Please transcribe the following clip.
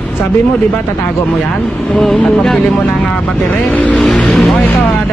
Sabi mo, di ba, tatago mo yan? At Oo, muna. pambili mo ng battery. O, ito,